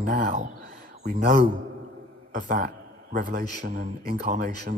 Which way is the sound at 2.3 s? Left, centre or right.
Right.